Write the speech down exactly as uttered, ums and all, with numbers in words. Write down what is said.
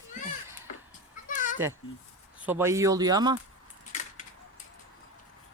İşte soba iyi oluyor ama.